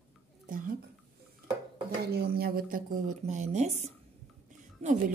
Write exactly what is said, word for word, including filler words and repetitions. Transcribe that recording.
Так. Далее у меня вот такой вот майонез. Ну, вы